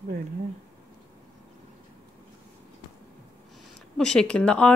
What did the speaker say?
Böyle. Bu şekilde.